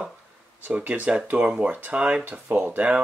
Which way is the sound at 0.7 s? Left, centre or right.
Right.